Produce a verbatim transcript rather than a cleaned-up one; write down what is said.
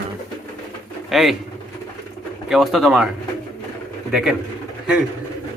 এই কি অবস্থা তোমার? দেখেন।